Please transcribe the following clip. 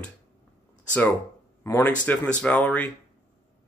So, morning stiffness, Valerie?